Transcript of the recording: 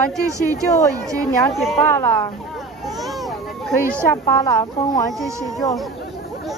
这些就已经2点半了，可以下班了。分完这些就。